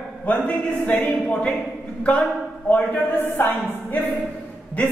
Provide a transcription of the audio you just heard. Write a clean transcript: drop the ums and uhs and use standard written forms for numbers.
One thing is very important, you can't alter the signs. If this